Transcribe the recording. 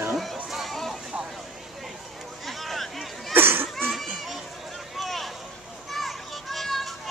Down.